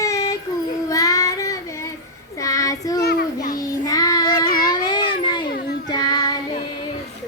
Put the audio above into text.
કુંવાર બેન, સાસુ વિના હવે નહીં ચાલે.